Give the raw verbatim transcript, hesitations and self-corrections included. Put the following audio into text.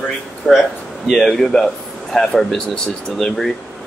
Correct? Yeah, we do about half our business is delivery.